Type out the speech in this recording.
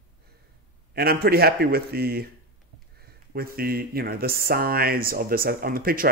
And I'm pretty happy with the you know, the size of this. On the picture